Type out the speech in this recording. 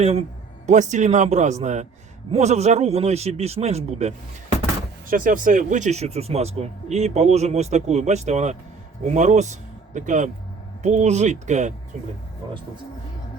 Пластилинообразна. Може, в жару воно ще більш-менш буде. Зараз я все вичищу, цю смазку, і положимо ось таку. Бачите, вона у мороз така полужидка. Фу, блін, вона ж тут.